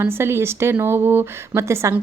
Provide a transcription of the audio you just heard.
ಮನಸ್ಸಲ್ಲಿ ಎಷ್ಟೇ ನೋವು ಮತ್ತು ಸಂಕಟ.